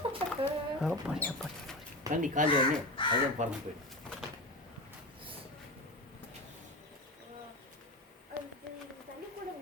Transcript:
தண்ணி காஞ்ச உடனே அதுதான் பறந்து போயிடும்.